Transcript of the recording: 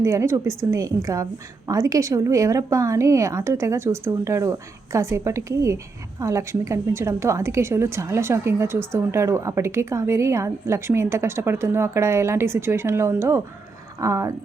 అని చూపిస్తుంది. ఇంకా ఆదికేశవులు ఎవరబ్బా అని ఆతృతగా చూస్తూ ఉంటాడు. కాసేపటికి ఆ లక్ష్మి కనిపించడంతో ఆదికేశవులు చాలా షాకింగ్గా చూస్తూ ఉంటాడు. అప్పటికే కావేరి లక్ష్మి ఎంత కష్టపడుతుందో, అక్కడ ఎలాంటి సిచ్యువేషన్లో ఉందో.